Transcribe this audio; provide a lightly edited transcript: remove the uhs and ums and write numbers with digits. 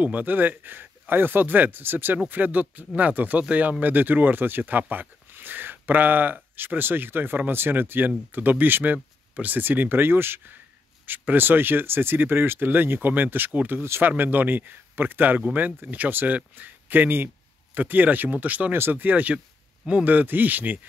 Gjumë, edhe ajo thot vetë, sepse nuk fle dot natën, thot, dhe jam e detyruar, thot, që të ha pak. Pra, shpresoj që këto informacione të jenë të dobishme për secilin prej jush. Shpresoj që secili prej jush të lë një koment të shkurtër këtu, çfarë mendoni për këtë argument, në qoftë se keni të tjera që mund të shtoni ose të tjera që mund edhe të hiqni.